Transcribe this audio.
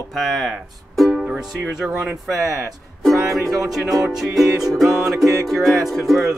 Pass. The receivers are running fast. Criminy, don't you know, Chiefs, we're gonna kick your ass, 'cause we're